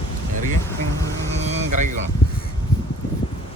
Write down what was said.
കറങ്ങിക്കോണം.